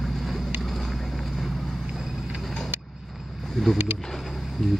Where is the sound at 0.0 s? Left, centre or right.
Centre.